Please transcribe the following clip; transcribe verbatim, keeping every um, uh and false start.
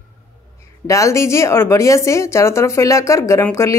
डाल दीजिए और बढ़िया से चारों तरफ फैलाकर गर्म कर लीजिए।